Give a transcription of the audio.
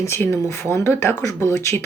Пенсійному фонду також було чітко.